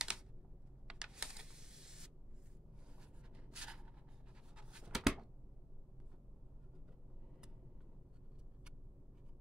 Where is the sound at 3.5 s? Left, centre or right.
Centre.